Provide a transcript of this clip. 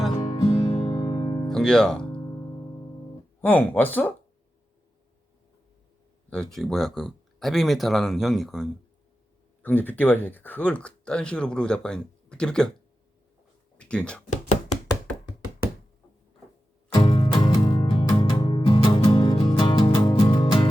병재야, 형 왔어? 나 저기 뭐야 그 헤비메탈 하는 형이 있거든요. 병재 비껴봐. 그걸 그딴 식으로 부르고 자빠졌네. 비켜 비켜. 비키는 척.